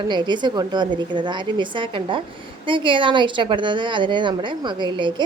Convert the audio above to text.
Nighties കൊണ്ടുവന്നിരിക്കുന്നത്. ആരും മിസ്സാക്കണ്ട. നിങ്ങൾക്ക് ഏതാണോ ഇഷ്ടപ്പെടുന്നത് അതിനെ നമ്മുടെ മൊബൈലിലേക്ക്.